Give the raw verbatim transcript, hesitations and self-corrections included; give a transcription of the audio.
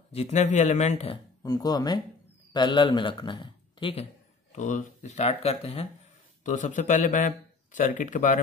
जितने भी एलिमेंट हैं उनको हमें पैरेलल में रखना है। ठीक है, तो स्टार्ट करते हैं। तो सबसे पहले मैं सर्किट के बारे